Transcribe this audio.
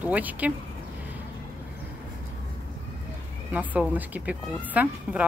Точки на солнышке пекутся.